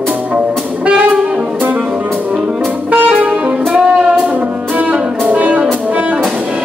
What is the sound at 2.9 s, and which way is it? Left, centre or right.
Music, right.